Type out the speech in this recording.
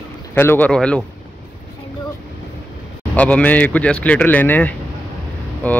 Hello करो, hello. Hello. अब हमें कुछ एस्केलेटर लेने हैं।